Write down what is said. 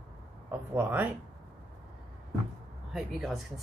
of white. I hope you guys can